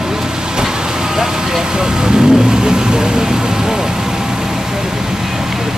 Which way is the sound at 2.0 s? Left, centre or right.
Right.